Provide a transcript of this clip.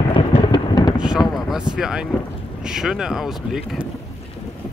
Schau mal, was für ein schöner Ausblick.